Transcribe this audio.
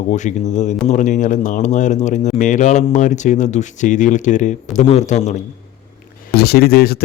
ആഘോഷിക്കുന്നത് എന്ന് പറഞ്ഞു കഴിഞ്ഞാൽ നാണുനായർ എന്ന് പറയുന്ന മേലാളന്മാർ ചെയ്യുന്ന ദുഷ്ചെയ്തികൾക്കെതിരെ ശബ്ദമുയർത്താൻ തുടങ്ങി. പുതുശ്ശേരി ദേശത്തെ.